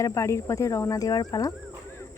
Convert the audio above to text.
বাড়ির পথে রওনা দেওয়ার পালা।